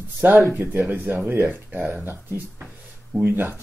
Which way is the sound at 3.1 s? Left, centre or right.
Right.